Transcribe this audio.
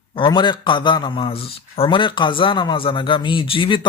ఉమరే ఖజా నమాజ్. ఉమరే ఖజా నమాజ్ అనగా మీ జీవితం.